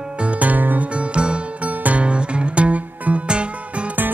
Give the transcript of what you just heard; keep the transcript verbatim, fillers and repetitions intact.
(no speech)